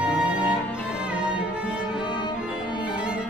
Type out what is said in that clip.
(no speech)